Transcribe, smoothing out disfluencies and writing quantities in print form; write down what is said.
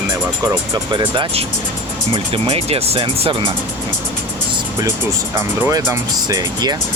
Коробка передач, мультимедіа, сенсорна, з Bluetooth, Android, все є.